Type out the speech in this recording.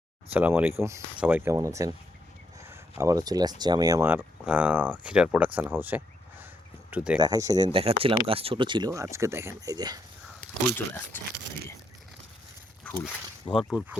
আসসালামু আলাইকুম, সবাই কেমন আছেন? আবারও চলে আসছি আমি আমার খিরার প্রোডাকশান হাউসে। একটু দেখাই, সেদিন দেখাচ্ছিলাম গাছ ছোট ছিল, আজকে দেখেন এই যে ফুল চলে আসছে, এই যে ফুল, ভরপুর ফুল।